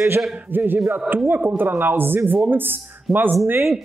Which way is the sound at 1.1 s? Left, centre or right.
Centre.